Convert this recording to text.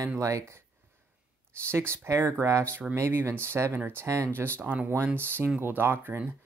Like 6 paragraphs or maybe even 7 or 10 just on one single doctrine.